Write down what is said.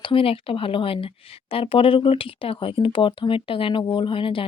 প্রথমের একটা ভালো হয় না, তারপরেরগুলো ঠিকঠাক হয়, কিন্তু প্রথমেরটা কেন গোল হয় না জানি।